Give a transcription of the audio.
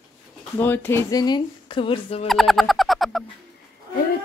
Bu teyzenin kıvır zıvırları. Evet.